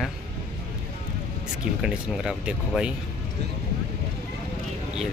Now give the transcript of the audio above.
इसकी भी कंडीशन वगैरह आप देखो भाई, ये।